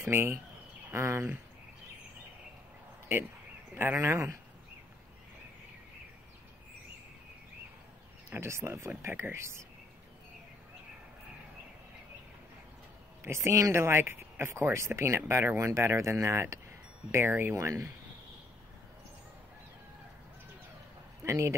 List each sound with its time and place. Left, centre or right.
0.0 s speech: right
3.7 s speech: right
8.3 s speech: right
13.2 s speech: right
17.1 s speech: right
17.6 s speech: right
21.2 s speech: right